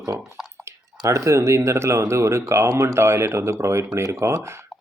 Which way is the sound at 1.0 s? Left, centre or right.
Right.